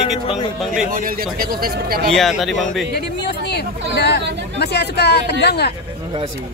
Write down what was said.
Dikit Bang B. Iya tadi Bang B. Jadi Muse nih, udah masih suka tegang nggak? Enggak sih.